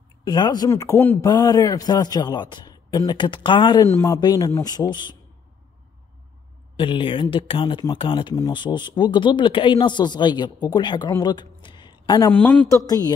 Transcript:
لازم تكون بارع بثلاث شغلات: انك تقارن ما بين النصوص اللي عندك كانت ما كانت من نصوص، واقضب لك اي نص صغير وقول حق عمرك أنا منطقيا.